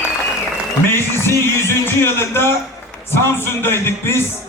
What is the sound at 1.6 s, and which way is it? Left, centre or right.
A man's voice, left.